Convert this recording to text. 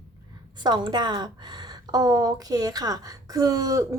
สองดาบ โอเคค่ะ คือ